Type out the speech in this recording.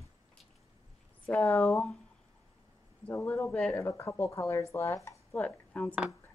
So there's a little bit of a couple colors left. Look, found some.